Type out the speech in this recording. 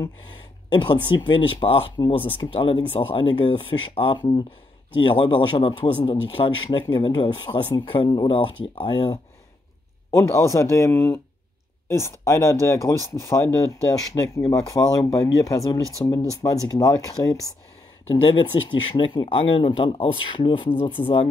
Im Prinzip wenig beachten muss. Es gibt allerdings auch einige Fischarten, die räuberischer Natur sind und die kleinen Schnecken eventuell fressen können oder auch die Eier. Und außerdem ist einer der größten Feinde der Schnecken im Aquarium, bei mir persönlich zumindest, mein Signalkrebs. Denn der wird sich die Schnecken angeln und dann ausschlürfen sozusagen.